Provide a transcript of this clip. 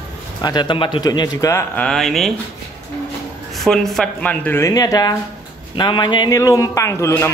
Ada tempat duduknya juga. Nah, ini Funfat Mandel. Ini ada namanya, ini lumpang dulu.